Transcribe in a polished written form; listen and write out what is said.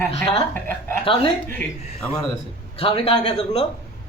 হ্যাঁ? খাওনি? আমার কাছে। খাওনি? কার কাছে বলো?